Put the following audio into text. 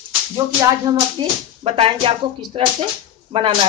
जो कि आज हम अपनी बताएंगे आपको किस तरह से बनाना है।